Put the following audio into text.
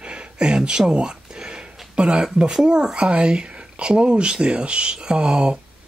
and so on. But before I close this,